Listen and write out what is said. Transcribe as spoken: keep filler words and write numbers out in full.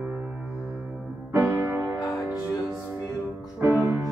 I just feel crushed.